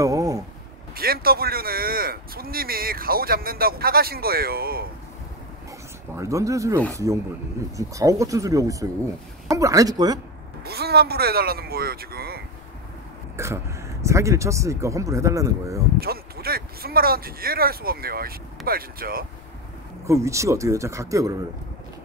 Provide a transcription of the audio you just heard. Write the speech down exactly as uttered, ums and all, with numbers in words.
비엠더블유는 손님이 가오 잡는다고 타가신 거예요. 말도 안 되는 소리 하고 있어, 이 양반이. 무슨 가오 같은 소리 하고 있어요. 환불 안 해줄 거예요? 무슨 환불을 해달라는 거예요 지금? 그러니까 사기를 쳤으니까 환불 해달라는 거예요. 전 도저히 무슨 말 하는지 이해를 할 수가 없네요. 아, 씨발 진짜. 그 위치가 어떻게 돼요? 제가 갈게요 그러면.